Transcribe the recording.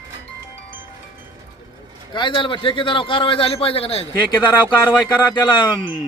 काय झालं बा? ठेकेदारावर कारवाई झाली पाहिजे का नाही? ठेकेदारावर कारवाई करा त्याला.